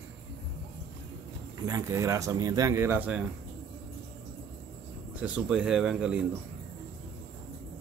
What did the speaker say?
Vean qué grasa, mi gente, vean qué grasa. Ese super G, vean qué lindo.